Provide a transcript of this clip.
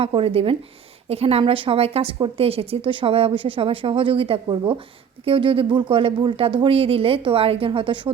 করে দেবেন। এখানে আমরা সবাই কাজ করতে এসেছি, তো সবাই অবশ্যই সবাই সহযোগিতা করব। কেউ যদি ভুল করলে ভুলটা ধরিয়ে দিলে তো আরেকজন হয়তো।